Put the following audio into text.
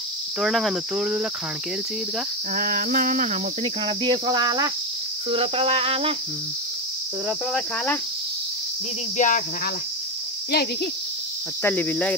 तोड़ना खाना तोड़ दूला खान के चीज का। हाँ, ना ना, हम तो नहीं खाना। देश वाला आला, सूरत वाला आला, सूरत वाला खाला, दीदी ब्याह खाना आला। यही देखी। तल्ली भी लग।